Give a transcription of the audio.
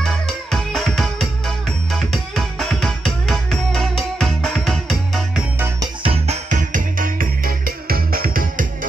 Hariku pelipur lara.